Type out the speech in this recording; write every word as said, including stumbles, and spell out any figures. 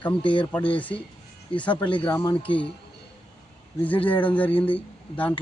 Committee ఏర్పాటు చేసి ఇస్సాపల్లి గ్రామానికి విజిట్ చేయడం జరిగింది. దాంట్లో.